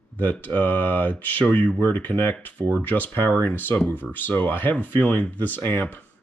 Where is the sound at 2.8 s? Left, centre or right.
Left.